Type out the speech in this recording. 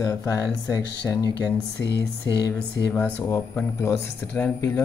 The file section, you can see save, save as, open, close, etc. And below